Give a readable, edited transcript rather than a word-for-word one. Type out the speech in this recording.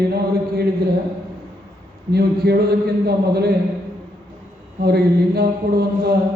ಏನಾದರೂ ಕೇಳಿದರೆ ನೀವು ಕೇಳೋದಕ್ಕಿಂತ ಮೊದಲೇ ಅವರಿಗೆ ಲಿಂಗ ಕೊಡುವಂಥ.